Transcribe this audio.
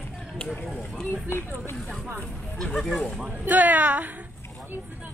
留给我吗？留给我吗？对啊。